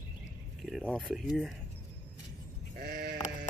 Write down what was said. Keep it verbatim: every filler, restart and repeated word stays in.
Get it off of here.